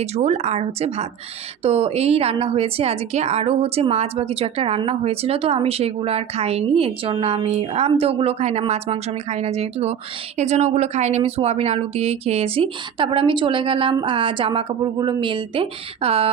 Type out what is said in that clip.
ঝোল আর হচ্ছে ভাত। তো এই রান্না হয়েছে আজকে। আরও হচ্ছে মাছ বা কিছু একটা রান্না হয়েছিল, তো আমি সেগুলো আর খাইনি। এর জন্য আমি আমি তো ওগুলো খাই না, মাছ মাংস আমি খাই না যেহেতু, তো এর জন্য ওগুলো খাইনি। আমি সোয়াবিন আলু দিয়েই খেয়েছি। তারপর আমি চলে গেলাম জামা কাপড়গুলো মেলতে।